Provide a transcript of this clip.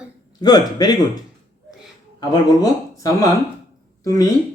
Good, very good. আবার বলবো, সালমান, তুমি।